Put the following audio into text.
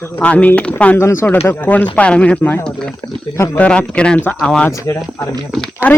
आम्ही पाच जण सोडलं तर कोणच पाहायला मिळत नाही, फक्त रातकिड्यांचा आवाज. अरे.